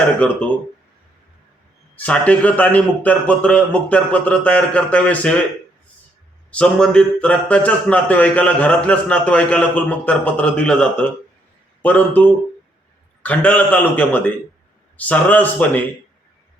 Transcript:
करतो. साठेखत आणि मुखत्यारपत्र तयार करता वेळेस हे संबंधित रक्ताच्याच नातेवाईकाला, घरातल्याच नातेवाईकाला कुलमुखत्यारपत्र दिलं जातं. परंतु खंडाळा तालुक्यामध्ये सर्रासपणे.